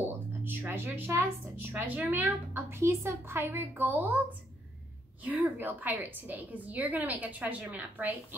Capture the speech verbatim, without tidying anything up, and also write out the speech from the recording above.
A treasure chest, a treasure map, a piece of pirate gold? You're a real pirate today because you're gonna make a treasure map, right?